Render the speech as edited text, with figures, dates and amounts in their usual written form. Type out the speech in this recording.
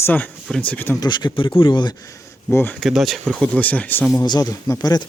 В принципі, там трошки перекурювали, бо кидати приходилося із самого заду наперед.